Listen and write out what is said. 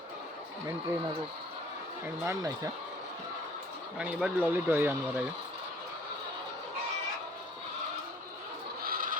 મિલિટરીના કોક એને માર નાખ્યા. આની બદલો લીધો ઈરાન વાળાએ.